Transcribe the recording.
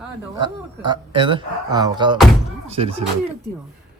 ഏത്? ആ, ശരി ശരി.